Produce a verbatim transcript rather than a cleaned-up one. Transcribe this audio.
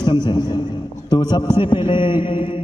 से तो सबसे पहले।